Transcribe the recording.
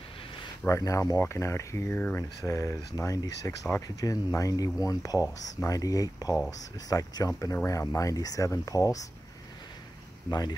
Right now I'm walking out here and it says 96 oxygen, 91 pulse, 98 pulse. It's like jumping around, 97 pulse, 90.